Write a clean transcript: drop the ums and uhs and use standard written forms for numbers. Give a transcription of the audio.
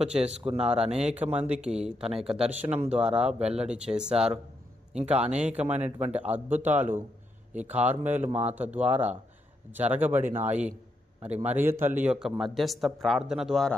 చేసుకున్నారు. అనేక మందికి తన యొక్క దర్శనం ద్వారా వెల్లడి చేశారు. ఇంకా అనేకమైనటువంటి అద్భుతాలు ఈ కార్మేలు మాత ద్వారా జరగబడినాయి. మరి మరియ తల్లి యొక్క మధ్యస్థ ప్రార్థన ద్వారా.